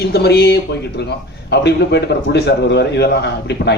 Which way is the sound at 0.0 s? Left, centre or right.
Left.